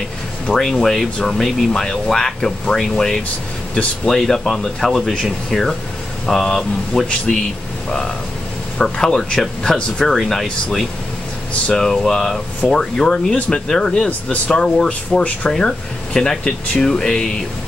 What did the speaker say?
Brainwaves, or maybe my lack of brainwaves, displayed up on the television here, which the Propeller chip does very nicely. So for your amusement, there it is, the Star Wars Force Trainer connected to a